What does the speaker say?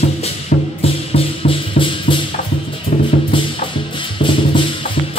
(no speech)